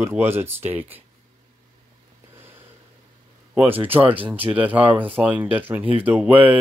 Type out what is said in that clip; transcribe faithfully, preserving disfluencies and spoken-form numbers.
Was at stake. Once we charged into the tower with the Flying Dutchman heaved away.